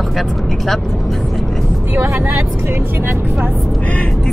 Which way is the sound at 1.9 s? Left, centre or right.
Right.